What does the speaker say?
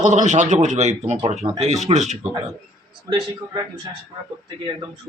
কতখানি সাহায্য করেছিল এই তোমার পড়াশোনাতে এই স্কুলের শিক্ষকরা? স্কুলের শিক্ষকরা, টিউশন শিক্ষকরা প্রত্যেকেই একদম।